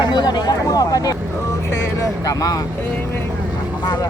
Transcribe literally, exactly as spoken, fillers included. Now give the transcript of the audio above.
มือกันดิก็บอกกันดิ โอเคเลย จับมา มาเลย.